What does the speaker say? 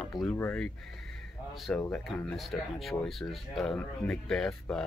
Blu-ray, so that kind of messed up my choices. Macbeth by